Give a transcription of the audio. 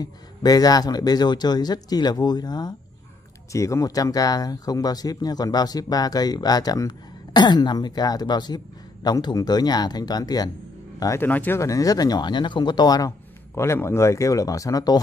Bê ra xong lại bê vô chơi rất chi là vui đó. Chỉ có 100k không bao ship nhé, còn bao ship 3 cây 350k tôi bao ship, đóng thùng tới nhà thanh toán tiền. Đấy, tôi nói trước là nó rất là nhỏ nhá, nó không có to đâu. Có lẽ mọi người kêu là bảo sao nó to.